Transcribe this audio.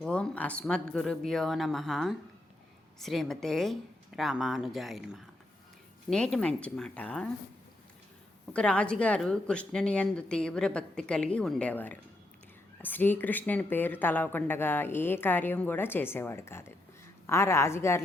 ఓం అస్మద్గురుభ్యో నమః. శ్రీమతే రామానుజాయ నమః. నేటి మంచి మాట. ఒక రాజుగారు కృష్ణుని యందు తీవ్ర భక్తి కలిగి ఉండేవారు. శ్రీకృష్ణుని పేరు తలవకుండగా ఏ కార్యం కూడా చేసేవాడు కాదు. ఆ రాజుగారి.